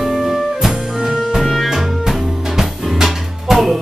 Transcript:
All.